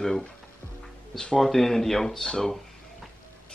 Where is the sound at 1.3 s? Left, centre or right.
Centre.